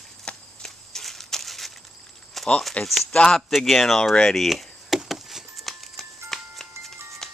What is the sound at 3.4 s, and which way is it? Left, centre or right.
Speech, centre.